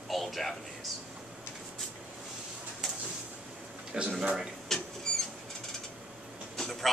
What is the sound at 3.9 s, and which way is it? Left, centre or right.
Speech, right.